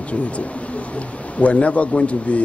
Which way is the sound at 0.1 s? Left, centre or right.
Left.